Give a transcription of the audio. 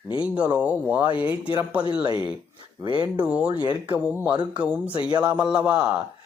நீங்களோ வாயை திறப்பதில்லை. வேண்டுகோள் ஏற்கவும் மறுக்கவும் செய்யலாமல்லவா?